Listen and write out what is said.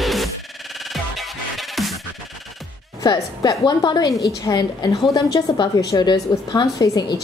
First, grab one bottle in each hand and hold them just above your shoulders with palms facing each